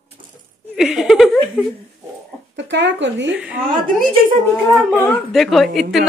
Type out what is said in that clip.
तो क्या कर दी? आदमी जैसा निकला माँ। देखो इतना।